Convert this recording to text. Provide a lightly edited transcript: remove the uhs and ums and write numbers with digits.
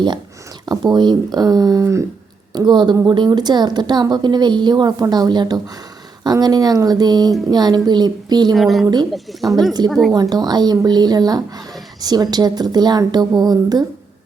അപ്പോൾ ഈ ഗോതമ്പ് പൊടിയും കൂടി ചേർത്തിട്ടാകുമ്പോൾ പിന്നെ വലിയ കുഴപ്പമുണ്ടാവില്ല കേട്ടോ. അങ്ങനെ ഞങ്ങളിത് ഞാനും പീലിമോളും കൂടി അമ്പലത്തിൽ പോവാം കേട്ടോ. അയ്യമ്പള്ളിയിലുള്ള ശിവക്ഷേത്രത്തിലാണ് കേട്ടോ പോകുന്നത്.